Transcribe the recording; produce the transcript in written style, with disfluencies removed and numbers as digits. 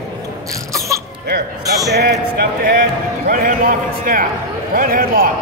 There, step the head, step the head, front headlock and snap. Front headlock.